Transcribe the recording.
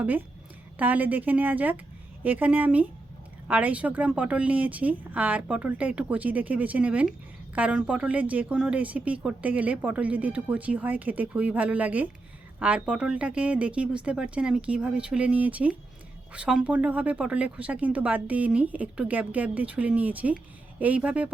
হবে। তাহলে দেখে নেওয়া যাক। এখানে আমি 250 গ্রাম পটল নিয়েছি। আর পটলটা একটু কচি দেখে বেছে নেবেন, কারণ পটলের যে কোনো রেসিপি করতে গেলে পটল যদি একটু কচি হয় খেতে খুবই ভালো লাগে। আর পটলটাকে দেখেই বুঝতে পারছেন আমি কিভাবে ছুলে নিয়েছি। সম্পূর্ণভাবে পটলের খোসা কিন্তু বাদ দিইনি, একটু গ্যাপ গ্যাপ দিয়ে ছুলে নিয়েছি। এইভাবে।